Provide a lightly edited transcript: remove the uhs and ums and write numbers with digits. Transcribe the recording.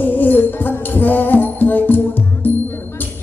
ท่านแค่เคยคุ้น